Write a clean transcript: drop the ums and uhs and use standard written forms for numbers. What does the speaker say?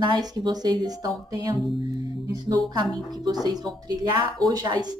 Que vocês estão tendo nesse novo caminho que vocês vão trilhar ou já